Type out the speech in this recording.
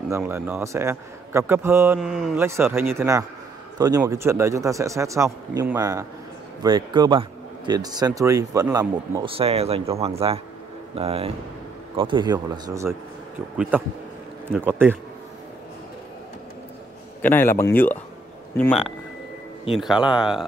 Rằng là nó sẽ cao cấp hơn Lexus hay như thế nào. Thôi nhưng mà cái chuyện đấy chúng ta sẽ xét sau. Nhưng mà về cơ bản thì Century vẫn là một mẫu xe dành cho hoàng gia. Đấy, có thể hiểu là cho giới kiểu quý tộc, người có tiền. Cái này là bằng nhựa nhưng mà nhìn khá là